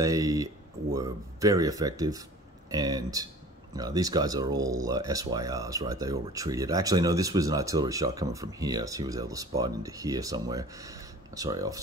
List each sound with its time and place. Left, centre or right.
0.0 s speech: centre